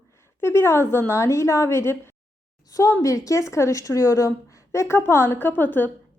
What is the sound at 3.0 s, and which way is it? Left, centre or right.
A woman's voice, left.